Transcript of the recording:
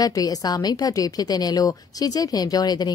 တွေအစား မိတ်ဖက်တွေဖြစ်တဲ့တယ်လို့ ရှီကျင့်ဖျင်ပြောတဲ့သတင်း။